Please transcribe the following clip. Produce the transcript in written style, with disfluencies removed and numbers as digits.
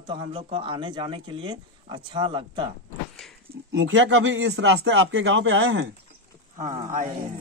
तो हम लोग को आने जाने के लिए अच्छा लगता। मुखिया कभी इस रास्ते आपके गांव पे आए हैं? हाँ, आए हैं।